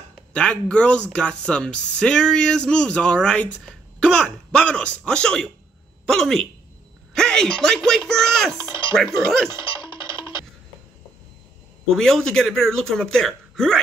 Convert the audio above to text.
That girl's got some serious moves, alright. Come on, vamonos, I'll show you. Follow me. Hey, like, wait for us! Right for us! We'll be able to get a better look from up there.